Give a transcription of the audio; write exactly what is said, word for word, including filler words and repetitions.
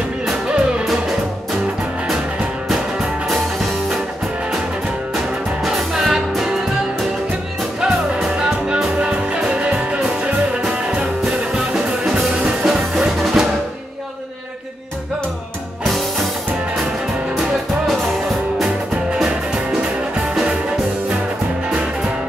Be the call. Well, it might be the ultimate, it could be the cause. Long gone, but I'm sure there's no show. Talk to the boss, put a note on the door. It might be the alternate, it could be the cause. Could be the cause.